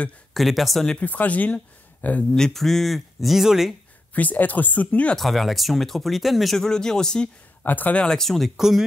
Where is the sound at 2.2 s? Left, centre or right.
Centre.